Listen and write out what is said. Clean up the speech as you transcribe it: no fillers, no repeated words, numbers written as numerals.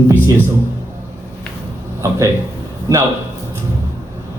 PCSO. Okay. Now,